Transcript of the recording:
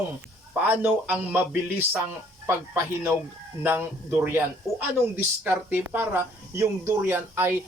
Paano ang mabilisang pagpahinog ng durian o anong diskarte para yung durian ay